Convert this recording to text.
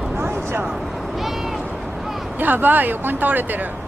ないじゃん。やばい、横に倒れてる。